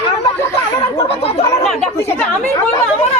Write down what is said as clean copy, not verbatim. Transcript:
না দেখো, সেটা আমি বলবো আমার।